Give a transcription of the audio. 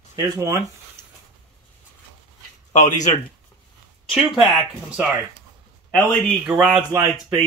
Here's one. Oh, these are 2-pack, I'm sorry. LED garage lights base.